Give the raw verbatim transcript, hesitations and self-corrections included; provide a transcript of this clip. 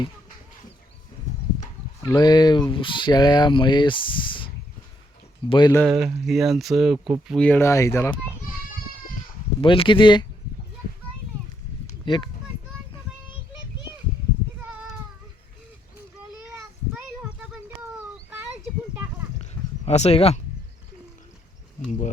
लय शेळ्या, म्हैस, बैल यांचं खूप येडं आहे त्याला. बैल किती आहे? एक. असं आहे का? बरं.